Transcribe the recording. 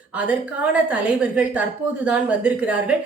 அதற்கான தலைவர்கள் தற்போதுதான் வந்திருக்கிறார்கள்.